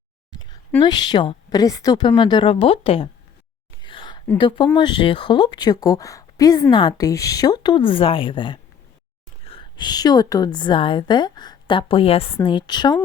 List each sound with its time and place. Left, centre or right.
0.3 s speech: centre
3.8 s whispering: centre
4.4 s a woman's voice: centre